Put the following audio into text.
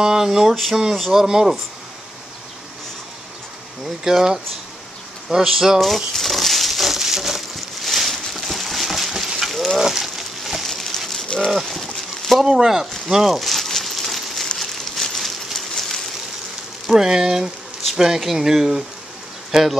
Nordstrom's Automotive. We got ourselves bubble wrap. No. Brand spanking new headlight.